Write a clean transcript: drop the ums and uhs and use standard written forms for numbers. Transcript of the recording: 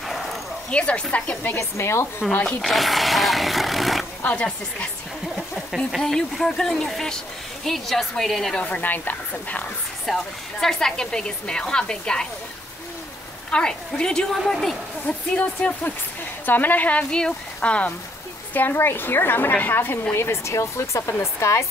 He is our second biggest male. He just, oh, that's disgusting. You play, you gurgling your fish. He just weighed in at over 9,000 pounds. So it's our second biggest male. Huh, big guy? All right, we're gonna do one more thing. Let's see those tail flukes. So I'm gonna have you stand right here, and I'm gonna have him wave his tail flukes up in the sky.